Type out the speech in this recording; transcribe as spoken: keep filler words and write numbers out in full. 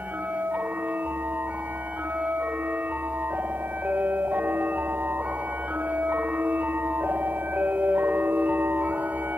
(no speech)